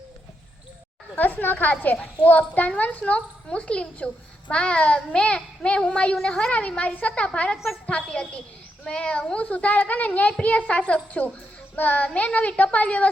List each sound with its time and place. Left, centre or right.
1.1 s a child's voice: left
6.1 s a woman's voice: centre
6.5 s a child's voice: left